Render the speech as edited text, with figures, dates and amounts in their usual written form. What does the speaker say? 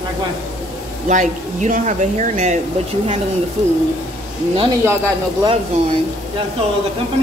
Like what? Like, you don't have a hairnet, but you handling the food. None of y'all got no gloves on. Yeah, so the company.